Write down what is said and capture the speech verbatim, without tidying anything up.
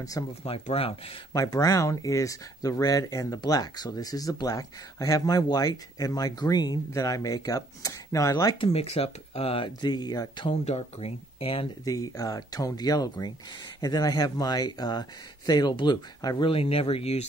And some of my brown. My brown is the red and the black. So this is the black. I have my white and my green that I make up. Now I like to mix up uh, the uh, toned dark green and the uh, toned yellow green. And then I have my uh, phthalo blue. I really never use